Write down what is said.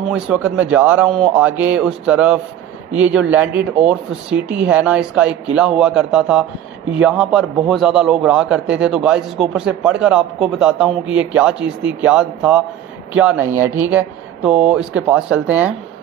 हूँ। इस वक्त मैं जा रहा हूँ आगे उस तरफ। ये जो लैंडेड और सिटी है ना, इसका एक किला हुआ करता था। यहाँ पर बहुत ज़्यादा लोग रहा करते थे। तो गाइस इसको ऊपर से पढ़कर आपको बताता हूँ कि ये क्या चीज़ थी, क्या था, क्या नहीं है, ठीक है। तो इसके पास चलते हैं।